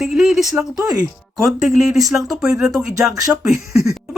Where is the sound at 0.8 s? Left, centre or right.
Right.